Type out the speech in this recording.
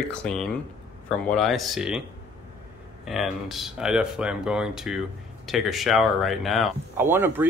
Clean from what I see, and I definitely am going to take a shower right now. I want to